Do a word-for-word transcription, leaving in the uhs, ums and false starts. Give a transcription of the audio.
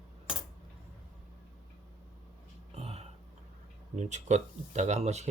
눈치껏 있다가 한 번씩.